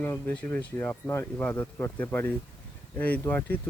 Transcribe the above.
বেশি বেশি আপনার ইবাদত করতে পারি। এই দোয়াটি।